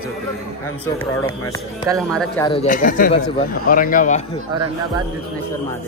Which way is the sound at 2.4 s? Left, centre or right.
Left.